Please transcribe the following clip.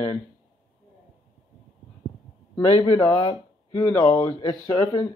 Maybe not. Who knows? It's surfing.